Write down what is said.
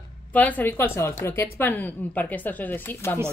Poden servir qualsevol, però aquests van, per aquestes coses així, van molt.